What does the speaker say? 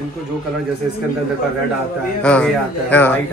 इनको जो कलर जैसे इसके अंदर मेरे पास रेड आता है, ग्रे आता है, व्हाइट।